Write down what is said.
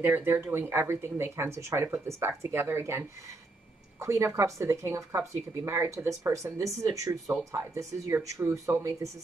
They're doing everything they can to try to put this back together again. Queen of Cups to the King of Cups. You could be married to this person. This is a true soul tie. This is your true soulmate. This is